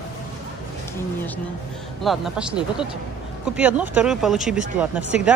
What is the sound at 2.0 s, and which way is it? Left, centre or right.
Speech, centre.